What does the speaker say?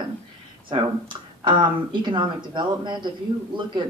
So economic development, if you look at